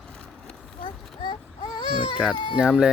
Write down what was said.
บรรยากาศยามแลง